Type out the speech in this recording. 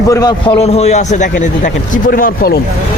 পরিমাণ ফলন হয়ে আছে দেখেন, এই যে দেখেন কি পরিমাণ ফলন।